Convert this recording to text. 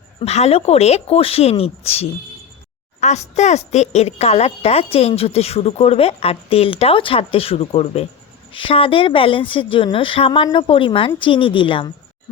ভালো করে কষিয়ে নিচ্ছি। আস্তে আস্তে এর কালারটা চেঞ্জ হতে শুরু করবে আর তেলটাও ছাড়তে শুরু করবে। স্বাদের ব্যালেন্সের জন্য সামান্য পরিমাণ চিনি দিলাম।